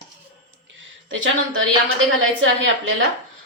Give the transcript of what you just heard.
त्याच्यानंतर यामध्ये घालायचं आहे आपल्याला.